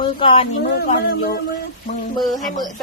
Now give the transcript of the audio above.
มือก่อนนี่มือก่อนอยู่ มือ มือให้มือ